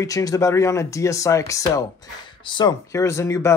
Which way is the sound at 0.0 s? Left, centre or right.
Centre.